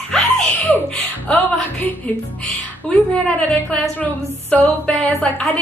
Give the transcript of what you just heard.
Out of here. Oh my goodness. We ran out of that classroom so fast. Like, I